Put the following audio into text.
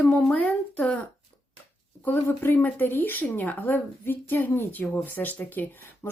Момент, коли ви приймете рішення, але відтягніть його все ж таки.